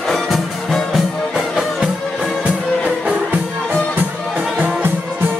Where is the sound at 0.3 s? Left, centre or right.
Centre.